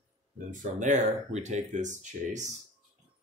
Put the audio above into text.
Then from there, we take this chase.